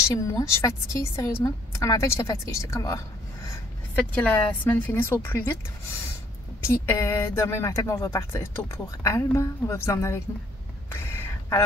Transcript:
Chez moi. Je suis fatiguée, sérieusement. Un matin, j'étais fatiguée. J'étais comme, oh, faites que la semaine finisse au plus vite. Puis demain matin, on va partir tôt pour Alma. On va vous emmener avec nous. Alors,